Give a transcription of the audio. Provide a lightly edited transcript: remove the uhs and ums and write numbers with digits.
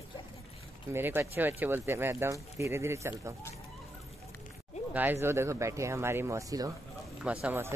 मेरे को अच्छे बच्चे बोलते हैं, मैं एकदम धीरे धीरे चलता हूँ। गाइस वो देखो बैठे हैं हमारी मौसी लोग, मौसा मौसा।